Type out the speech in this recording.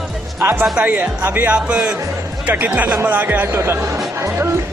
आप बताइए अभी आप का कितना नंबर आ गया है टोटल?